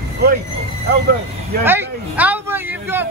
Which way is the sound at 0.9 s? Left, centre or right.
Right.